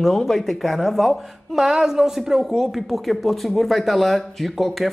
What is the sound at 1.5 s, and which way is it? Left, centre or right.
A man's voice, centre.